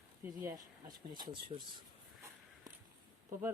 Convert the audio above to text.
Bir yer açmaya çalışıyoruz. Baba.